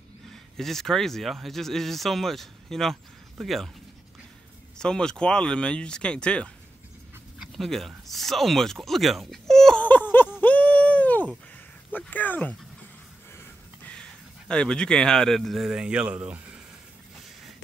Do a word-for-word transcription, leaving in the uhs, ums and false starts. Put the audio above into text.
It's just crazy, y'all. It's just, it's just so much, you know. Look at them. So much quality, man. You just can't tell. Look at them. So much. Look at them. Woo-hoo-hoo-hoo. Look at them. Hey, but you can't hide that that ain't yellow, though.